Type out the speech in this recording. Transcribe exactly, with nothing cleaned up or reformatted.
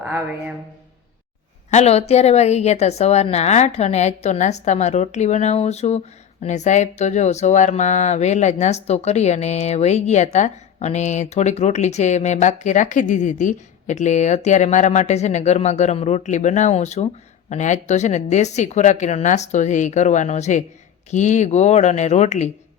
આવે એમ. હાલો, અત્યારે વાગી ગયા હતા સવારના આઠ અને આજ તો નાસ્તામાં રોટલી બનાવું છું. અને સાહેબ તો જો સવારમાં વહેલા જ નાસ્તો કરી અને વહી ગયા હતા અને થોડીક રોટલી છે એ મેં બાકી રાખી દીધી હતી, એટલે અત્યારે મારા માટે છે ને ગરમા ગરમ રોટલી બનાવું છું. અને આજ તો છે ને દેશી ખોરાકીનો નાસ્તો છે એ કરવાનો છે, ઘી, ગોળ અને રોટલી.